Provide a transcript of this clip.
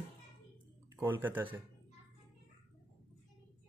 कोलकाता से।